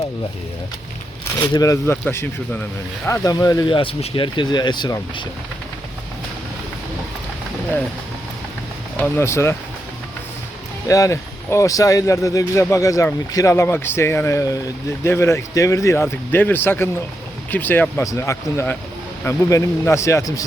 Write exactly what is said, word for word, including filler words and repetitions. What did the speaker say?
Allah ya. Neyse biraz uzaklaşayım şuradan hemen ya. Adam öyle bir açmış ki herkese esir almış ya. Evet. Ondan sonra yani o sahillerde de güzel bakacağım. Kiralamak isteyen yani devir, devir değil artık, devir sakın kimse yapmasın. Aklında yani bu benim nasihatım size.